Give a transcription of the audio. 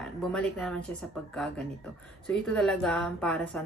Bumalik na naman siya sa pagkaganito. So, ito talaga ang para sa